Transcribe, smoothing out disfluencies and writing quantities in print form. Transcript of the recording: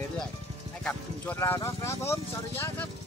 รื่อยๆให้กับชุมชนเราเนาะครับผมสวัสดีครับ